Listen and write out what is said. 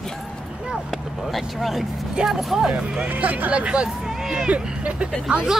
No. The bugs? The drugs. Yeah, the bugs. Yeah, the bugs. She collects bugs. I'm